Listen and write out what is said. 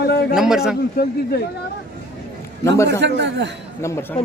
Number सांग, number सांग, number सांग.